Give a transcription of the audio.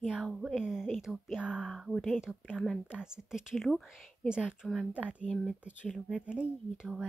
ያው ወደ ኢትዮጵያ መምጣት ስትችሉ ይዛችሁ መምጣት የምትችሉ በተለይ YouTuber።